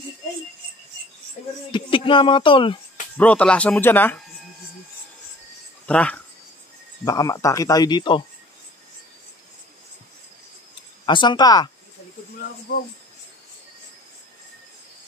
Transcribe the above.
Tik-tik nga mga tol. Bro, talasan mo dyan ha. Tara. Baka maatake tayo dito. Asan ka? Sa likod mo lang ako, bro.